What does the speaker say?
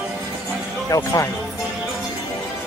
要看。